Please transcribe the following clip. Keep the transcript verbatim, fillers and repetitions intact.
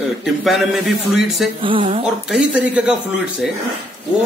Tympanum में भी fluids है और कई तरीके का फ्लूइड्स है वो।